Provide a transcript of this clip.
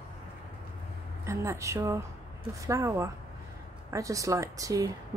And that's your flower. I just like to